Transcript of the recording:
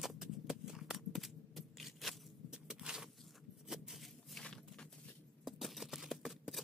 (no speech)